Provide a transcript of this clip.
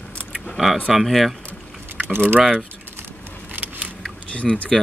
Alright, so I'm here. I've arrived. Just need to get